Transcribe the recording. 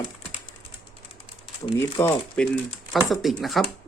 ตรงนี้ก็เป็นพลาสติกนะครับ